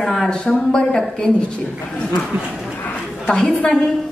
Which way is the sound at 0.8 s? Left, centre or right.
Centre.